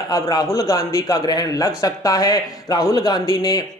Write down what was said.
अब राहुल गांधी का ग्रहण लग सकता है। राहुल गांधी ने